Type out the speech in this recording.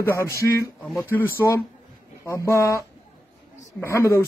Dahabshiil ama Telesom ama Maxamed.